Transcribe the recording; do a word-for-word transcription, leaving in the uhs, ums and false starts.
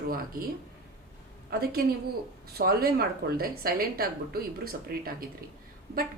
ಆಗಿ ಅದಕ್ಕೆ ನೀವು ಸಾಲ್ವೇ ಮಾಡ್ಕೊಳ್ದೆ ಸೈಲೆಂಟ್ ಆಗಿಬಿಟ್ಟು ಇಬ್ಬರು ಸಪ್ರೇಟ್ ಆಗಿದ್ರಿ. ಬಟ್.